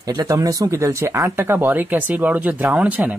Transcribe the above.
એટલે તમને શું કીધેલ છે? 8% બોરિક એસિડ વાળું જે દ્રાવણ છે ને.